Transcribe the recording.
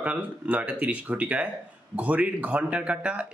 সকাল 9:30 ঘটিকায় ঘড়ির ঘন্টার কাঁটা।